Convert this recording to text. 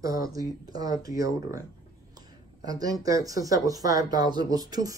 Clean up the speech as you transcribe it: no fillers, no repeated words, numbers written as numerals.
The deodorant. I think that since that was $5, it was